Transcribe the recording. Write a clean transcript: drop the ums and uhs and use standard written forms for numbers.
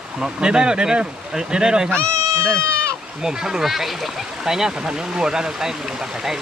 Đến đây rồi, đến đây rồi. Đến đây rồi. Đến đây rồi. Mồm sắp được rồi. Tay nhá, cẩn thận nó lùa ra được tay, mình phải tay.